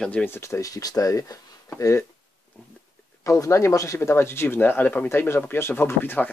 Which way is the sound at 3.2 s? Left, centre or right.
Left.